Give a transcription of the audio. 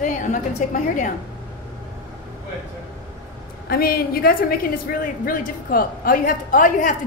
I'm not going to take my hair down. I mean, you guys are making this really, really difficult. All you have to